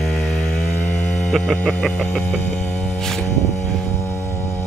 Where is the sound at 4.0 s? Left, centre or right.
Left.